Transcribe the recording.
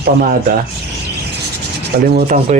Pamada. Kalimutan ko.